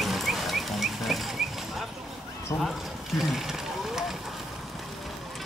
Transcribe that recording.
2.